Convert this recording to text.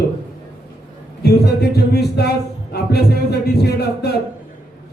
दिवसाचे 24 तास आपल्या सेवेसाठी शेठ असतात.